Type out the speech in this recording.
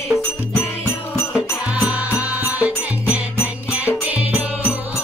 सुत योद्धा, धन्य धन्य तेरो।